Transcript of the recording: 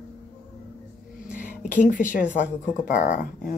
A kingfisher is like a kookaburra in